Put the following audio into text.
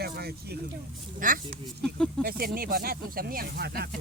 ฮะ ไปเส้นนี้บ่หน้าตู้สำเนียง